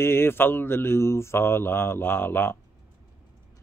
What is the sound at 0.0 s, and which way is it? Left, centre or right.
Speech, left.